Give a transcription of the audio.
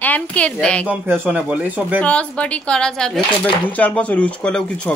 এমকের bag, একদম fashionable. এইসব bag cross body করা যাবে। এইসব ব্যাগ 2-4 বছর ইউজ করলেও কিছু হবে।